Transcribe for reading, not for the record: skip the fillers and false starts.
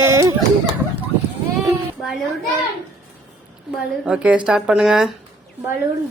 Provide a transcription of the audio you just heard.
Balloon balloon. Okay, start பண்ணுங்க. Balloon.